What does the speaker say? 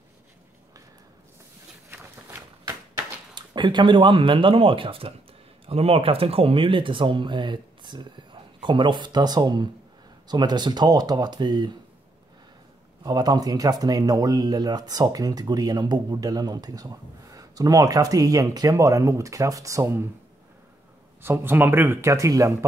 Hur kan vi då använda normalkraften? Ja, normalkraften kommer ju lite som kommer ofta som ett resultat av att antingen kraften är noll eller att saken inte går igenom bord eller någonting så. Så normalkraft är egentligen bara en motkraft som man brukar tillämpa.